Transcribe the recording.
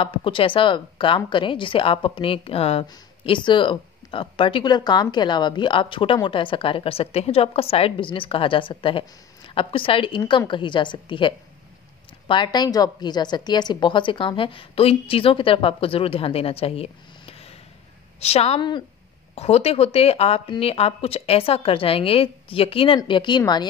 आप कुछ ऐसा काम करें जिसे आप अपने इस पर्टिकुलर काम के अलावा भी आप छोटा मोटा ऐसा कार्य कर सकते हैं जो आपका साइड बिजनेस कहा जा सकता है, आपकी साइड इनकम कही जा सकती है, part time job की जा सकती है। ऐसे बहुत से काम हैं, तो इन चीज़ों की तरफ आपको ज़रूर ध्यान देना चाहिए। शाम होते होते आप कुछ ऐसा कर जाएंगे, यकीन मानिए।